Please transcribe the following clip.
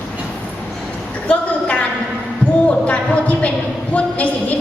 ก็คือการพูดที่เป็นพูดในสิ่งที่